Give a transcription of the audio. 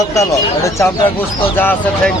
কালো, এটা চামড়া গোস্ত যা আছে ঠ্যাং।